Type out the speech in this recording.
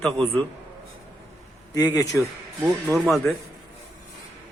Takozu diye geçiyor. Bu normalde.